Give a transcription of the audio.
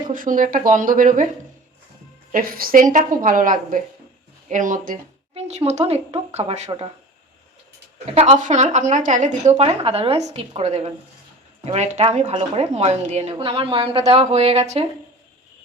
খুব সুন্দর একটা গন্ধ বেরোবে, এর সেন্টটা খুব ভালো লাগবে। এর মধ্যে পিঞ্চ মতন একটু খাবার সোডা, এটা অপশনাল, আপনারা চাইলে দিতেও পারেন, আদারওয়াইজ স্কিপ করে দেবেন। এবার এটা আমি ভালো করে ময়ম দিয়ে নেব। আমার ময়মটা দেওয়া হয়ে গেছে।